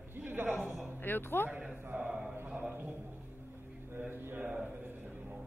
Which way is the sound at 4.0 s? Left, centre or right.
Right.